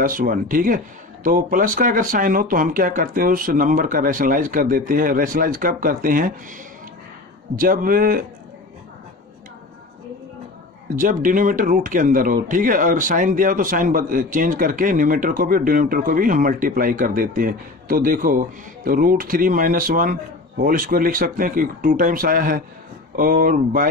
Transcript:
1, ठीक है। तो प्लस का अगर साइन हो तो हम क्या करते हैं, उस नंबर का रैशनलाइज कर देते हैं। रैशनलाइज कब करते हैं, जब डिनोमिनेटर रूट के अंदर हो, ठीक है। अगर साइन दिया हो तो साइन चेंज करके न्यूमरेटर को भी और डिनोमिनेटर को भी हम मल्टीप्लाई कर देते हैं। तो देखो, तो √3 minus 1 whole square लिख सकते हैं क्योंकि 2 टाइम्स आया है, और बाई।